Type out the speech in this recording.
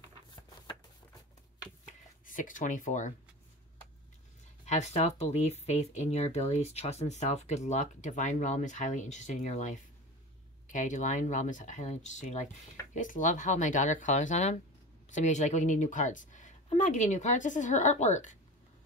624. Have self-belief, faith in your abilities, trust in self, good luck. Divine realm is highly interested in your life. Okay, divine realm is highly interested in your life. You guys love how my daughter colors on them? Some of you guys are like, oh, you need new cards. I'm not getting new cards. This is her artwork.